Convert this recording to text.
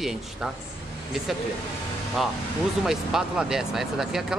Tá? Esse aqui, ó. Ó, usa uma espátula dessa. Essa daqui é aquela.